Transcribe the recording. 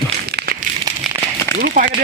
ดูลูกไฟกัน